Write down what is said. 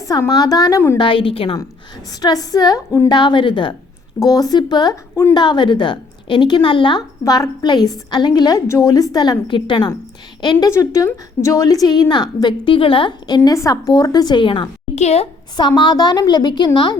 സമാധാനമുണ്ടായിരിക്കണം. Stress ഉണ്ടാവരുത്. Gossip ഉണ്ടാവരുത്. എനിക്ക് നല്ല വർക്ക് പ്ലേസ് അല്ലെങ്കിൽ ജോലിസ്ഥലം കിട്ടണം. എന്റെ ചുറ്റും ജോലി ചെയ്യുന്ന വ്യക്തികൾ എന്നെ സപ്പോർട്ട് ചെയ്യണം. എനിക്ക് സമാധാനം ലഭിക്കുന്ന.